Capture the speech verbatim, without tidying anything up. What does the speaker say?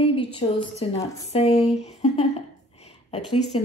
Maybe chose to not say, at least in